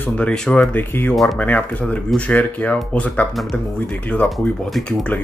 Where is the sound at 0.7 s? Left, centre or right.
Left.